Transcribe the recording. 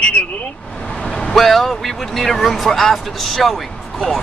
Need a room? Well, we would need a room for after the showing, of course.